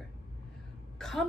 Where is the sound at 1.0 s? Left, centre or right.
Centre.